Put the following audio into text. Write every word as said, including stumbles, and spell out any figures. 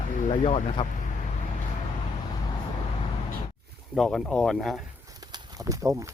และยอดนะครับ ดอกอ่อนๆนะฮะ เอาไปต้ม